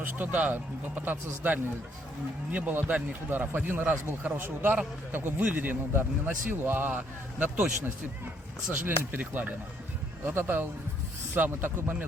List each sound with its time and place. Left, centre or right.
0.0 s a man's voice: right
9.1 s a man's voice: right